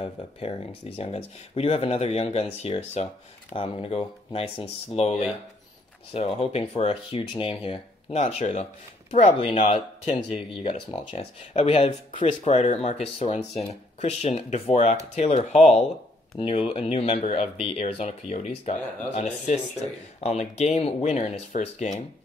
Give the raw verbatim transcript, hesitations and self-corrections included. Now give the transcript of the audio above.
Uh, pairings, these Young Guns. We do have another Young Guns here, so I'm gonna go nice and slowly. Yeah. So hoping for a huge name here. Not sure, though. Probably not. Tins, you, you got a small chance. Uh, we have Chris Kreider, Marcus Sorensen, Christian Dvorak, Taylor Hall, new a new member of the Arizona Coyotes, got an Yeah, that was an interesting assist trade. on the game winner in his first game.